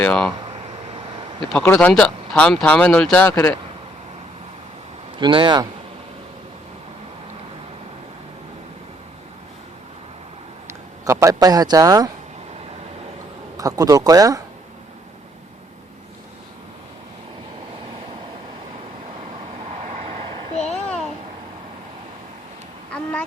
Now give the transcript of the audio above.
밖으로 던져. 다음에 놀자. 그래. 유나야. 아까 빠이빠이 하자. 갖고 놀 거야? 왜? 엄마.